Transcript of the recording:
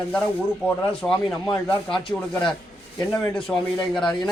ஊரு போடுறார். சுவாமி நம்மாழ்வார் காட்சி கொடுக்கிறார். என்ன வேண்டும் சுவாமியிலேங்கிறார்.